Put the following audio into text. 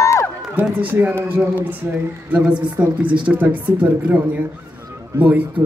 Bardzo się jaram, że mogę dzisiaj dla was wystąpić jeszcze w tak super gronie moich kolegów.